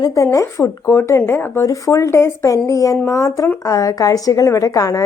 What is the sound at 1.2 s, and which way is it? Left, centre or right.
Speech, left.